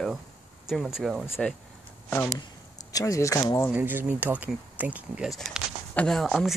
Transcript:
3 months ago, I want to say. Sorry, it was kind of long, and just me talking, thanking you guys about, I'm